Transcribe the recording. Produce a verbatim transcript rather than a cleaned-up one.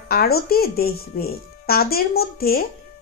আরতি দেখবে। তাদের মধ্যে।